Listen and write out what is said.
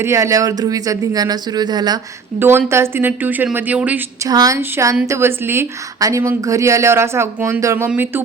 घरी आल्यावर ध्रुवीचा धिंगाणा सुरू झाला. 2 तास तिनं ट्युशनमध्ये एवढी छान शांत बसली आणि मग घरी आल्यावर असा गोंधळ, मम्मी तू.